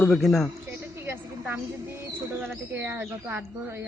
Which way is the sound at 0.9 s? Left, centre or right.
Right.